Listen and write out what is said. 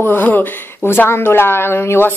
usandola ogni volta.